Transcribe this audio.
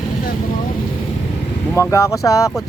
Bumangga ako sa kotse.